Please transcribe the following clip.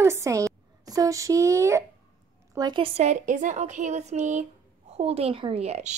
I was saying, so she, like I said, isn't okay with me holding her yet.